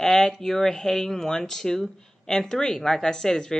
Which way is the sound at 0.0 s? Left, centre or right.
Centre.